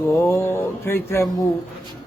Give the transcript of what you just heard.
ကိုချိတ်ဆက်မှု။